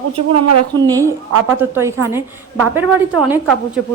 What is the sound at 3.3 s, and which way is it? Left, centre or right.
Speech, centre.